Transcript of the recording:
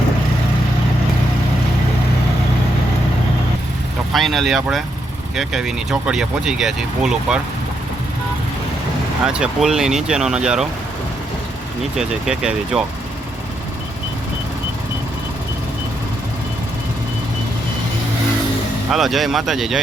તો ફાઇનલી આપણે કેકેવીની ચોકડીએ પહોંચી ગયા છીએ પુલ ઉપર. આ છે પુલની નીચેનો નજારો, નીચે છે કેકેવી ચોક. હાલો, જય માતાજી, જય.